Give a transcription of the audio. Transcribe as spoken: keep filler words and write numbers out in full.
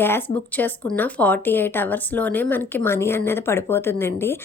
Gas book చేసుకున్న forty eight అవర్స్లోనే మనకి money అనేది పడిపోతుందండి.